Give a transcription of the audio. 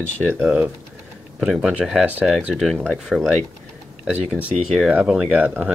Shit of putting a bunch of hashtags or doing like for like. As you can see here, I've only got